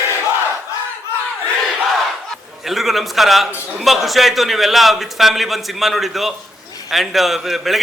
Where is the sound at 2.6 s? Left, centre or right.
Centre.